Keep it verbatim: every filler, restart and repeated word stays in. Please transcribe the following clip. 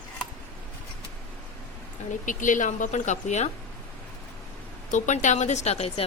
आणि पिकलेला आंबा पण कापूया, तो पण त्यामध्येच टाकायचा आहे.